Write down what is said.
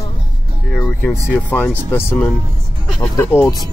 Here we can see a fine specimen of the old